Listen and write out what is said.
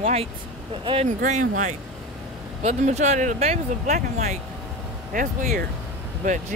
White, and gray and white. But the majority of the babies are black and white. That's weird. But.